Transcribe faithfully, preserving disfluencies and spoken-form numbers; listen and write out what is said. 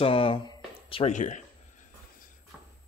Uh, it's right here.